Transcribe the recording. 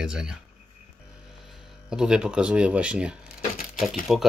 Jedzenia. A tutaj pokazuję właśnie taki pokaz.